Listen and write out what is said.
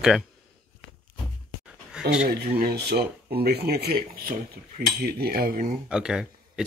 Okay. Okay, Junior, so I'm making a cake, so I have to preheat the oven. Okay.